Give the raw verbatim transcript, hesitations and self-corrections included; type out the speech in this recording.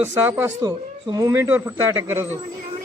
साप असतो तो मुवमेंटवर फक्त अटॅक करतो.